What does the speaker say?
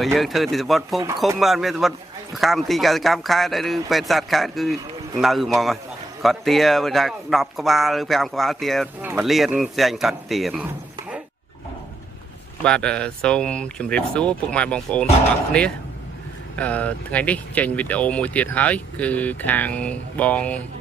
យើងធ្វើទីសវត្តភូមិឃុំអត់មានសវត្តកម្មទីកសិកម្មខេត្តឬពេទ្យសត្វខេត្តគឺនៅហ្មងគាត់ទាថា10ក្បាលឬ5ក្បាលទា1លានផ្សេងគាត់ទាមក។ បាទសូមជម្រាបសួរពុកម៉ែបងប្អូនទាំងអស់គ្នា។ថ្ងៃនេះចេញវីដេអូមួយទៀតហើយគឺខាងបង។